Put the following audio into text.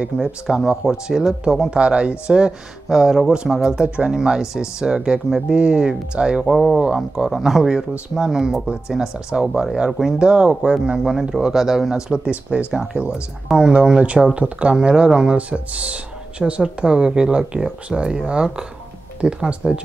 გეგმებს განვახორციელებთ, ოღონდ არა ისე, როგორც მაგალითად ჩვენი მაისის გეგმები წაიღო ამ კორონავირუსმა, ნუ მოკლედ წინასწარ საუბარი არ გვინდა, უკვე მე მგონი დროა გადავინაცვლოთ დისპლეის განხილვაზე. უნდა ჩავართოთ კამერა, რომელსაც ჩასართავი ღილაკი აქვს აი აქ. დიდხანს.